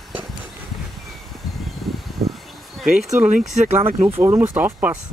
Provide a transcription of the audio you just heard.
Rechts oder links ist ein kleiner Knopf, aber du musst aufpassen.